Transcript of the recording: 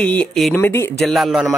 ఈ 8 జిల్లాల్లో అనమాట.